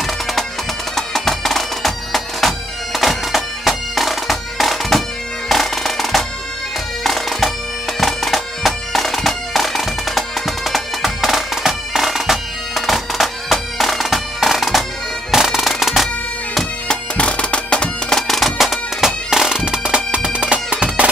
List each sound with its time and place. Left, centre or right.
0.0 s music: centre
0.9 s bagpipes: centre
16.8 s bagpipes: centre
18.2 s bagpipes: centre; by 21.1 s right